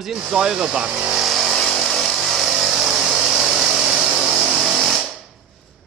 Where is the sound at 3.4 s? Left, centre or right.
Centre.